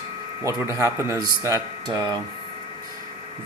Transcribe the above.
What would happen is that